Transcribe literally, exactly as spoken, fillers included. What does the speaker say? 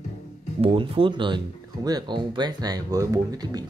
bốn phút rồi, không biết là con u pê ét này với bốn cái thiết bị.